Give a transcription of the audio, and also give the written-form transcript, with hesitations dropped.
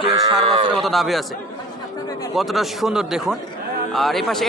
ষাঁড় বাছুরের মতো নাভি আছে, কতটা সুন্দর দেখুন। আর এই পাশে।